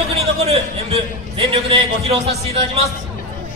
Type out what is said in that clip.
憶に残る演舞、全力でご披露させていただきます。